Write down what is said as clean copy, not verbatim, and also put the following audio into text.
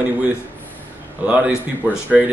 With. A lot of these people are straight.